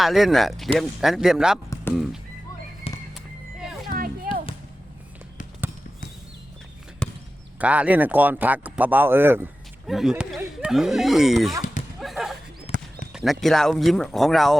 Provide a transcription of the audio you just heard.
เล่นอ่ะเตรียมอันเตรียมรับ หน่อยคิว กาเล่นก่อนผลักเบาๆเออ นี่ นักกีฬาอมยิ้มของเรา